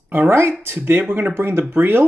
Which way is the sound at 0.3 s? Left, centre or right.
Right.